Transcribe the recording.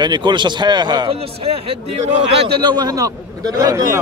يعني كلش صحيح. كل صحيح، الديوان عادل وهنا.